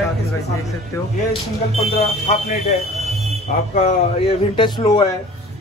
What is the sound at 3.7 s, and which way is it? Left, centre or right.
A man's voice, left.